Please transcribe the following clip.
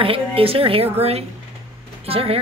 Is her hair gray? Is her hair